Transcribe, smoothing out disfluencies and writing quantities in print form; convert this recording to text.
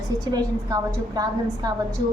Situations కావచ్చు, problems కావచ్చు.